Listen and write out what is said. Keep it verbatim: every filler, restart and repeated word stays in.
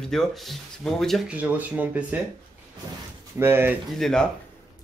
Vidéo, c'est pour vous dire que j'ai reçu mon P C. Mais il est là.